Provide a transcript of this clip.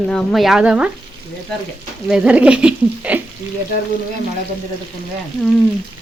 ಅಮ್ಮ, ಯಾವ್ದಮ್ಮ? ವೆದರ್ಗೆ. ವೆದರ್ಗೆ. ಈ ವೆದರ್ಗೂ ಮಳೆ ಬಂದಿರೋದಕ್ಕೂ.